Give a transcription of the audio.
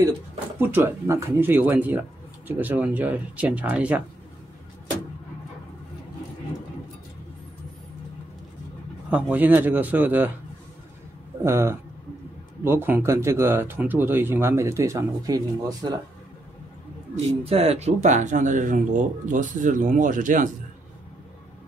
的不准，那肯定是有问题了。这个时候你就要检查一下。好，我现在这个所有的螺孔跟这个铜柱都已经完美的对上了，我可以拧螺丝了。拧在主板上的这种螺丝的螺帽是这样子的。